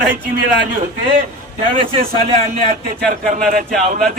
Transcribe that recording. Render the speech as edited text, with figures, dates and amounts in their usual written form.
वेळ आली होते, त्यावेळेस हे साले अन्याय अत्याचार करणाऱ्याच्या अवलादी.